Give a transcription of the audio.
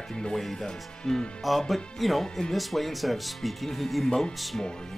Acting the way he does. But, you know, in this way, instead of speaking, he emotes more.